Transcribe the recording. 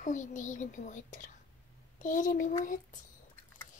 내 이름이 뭐였더라? 내 이름이 뭐였지?